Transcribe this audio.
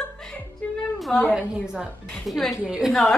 Do you remember? Yeah, and he was like, I think you're cute. No.